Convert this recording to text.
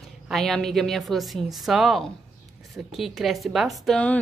Aí a amiga minha falou assim, Sol, isso aqui cresce bastante.